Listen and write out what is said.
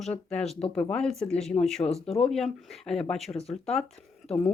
Вже теж допиваю, це для жіночого здоров'я. Я бачу результат, тому.